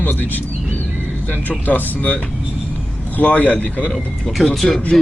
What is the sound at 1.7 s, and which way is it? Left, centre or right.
Speech, left.